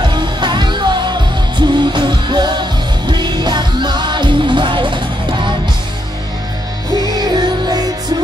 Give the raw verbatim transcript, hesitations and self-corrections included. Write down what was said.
Hang on to the glory at my right hand. Here lay to.